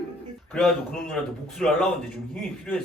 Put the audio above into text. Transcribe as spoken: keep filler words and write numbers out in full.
그래가지고 그놈들한테 복수를 하려고 했는데 좀 힘이 필요해서.